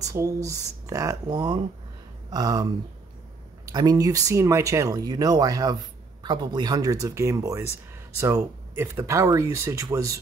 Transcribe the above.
Consoles that long. I mean, you've seen my channel. You know I have probably hundreds of Gameboys. So if the power usage was